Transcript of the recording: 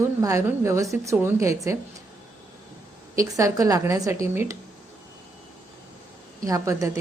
बाहेरून व्यवस्थित चोळून घ्यायचे, एकसारखं लागण्यासाठी मीठ ह्या पद्धतीने.